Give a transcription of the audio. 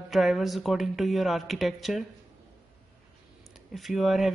Drivers according to your architecture. If you are having